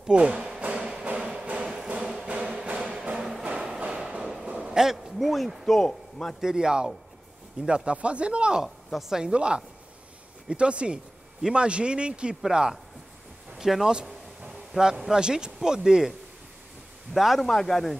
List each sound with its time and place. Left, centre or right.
0.0 s speech: right
0.6 s music: centre
3.2 s music: centre
3.4 s music: right
3.9 s train: centre
4.6 s a sound: centre
5.8 s a man's voice: centre
6.4 s a man's voice: centre
13.9 s a sound: centre
14.8 s a man's voice: centre